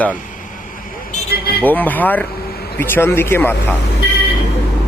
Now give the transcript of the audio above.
বোমভার পিছন দিকে মাথা।